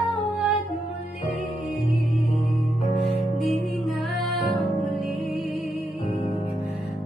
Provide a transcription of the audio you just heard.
At muli, di na muli.